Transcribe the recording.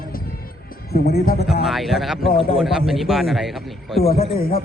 ซึ่งวันนี้ท่านประธาน กลับมาอีกแล้วนะครับหนึ่งขบวนนะครับอันนี้บ้านอะไรครับนี่คอย ตัวท่านเองครับ